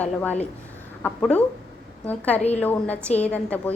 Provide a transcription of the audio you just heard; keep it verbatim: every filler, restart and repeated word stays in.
కలవాలి. అప్పుడు కర్రీలో ఉన్న చేదంతా పోయి.